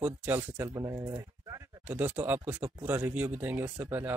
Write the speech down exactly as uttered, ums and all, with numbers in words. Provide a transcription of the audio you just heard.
खुद चल से चल बनाया हुआ है। तो दोस्तों आपको इसका पूरा रिव्यू भी देंगे। उससे पहले।